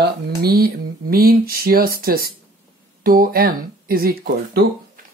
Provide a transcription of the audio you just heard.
Mean shear stress tau m is equal to